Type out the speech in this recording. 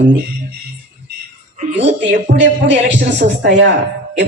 ఉంది. యూత్ ఎప్పుడెప్పుడు ఎలక్షన్స్ వస్తాయా?